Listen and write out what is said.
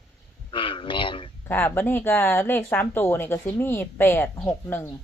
อืมแม่น ค่ะบัดนี้ก็เลขสามตัวนี่ก็สิมี861